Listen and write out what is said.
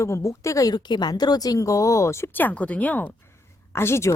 여러분, 목대가 이렇게 만들어진 거 쉽지 않거든요. 아시죠?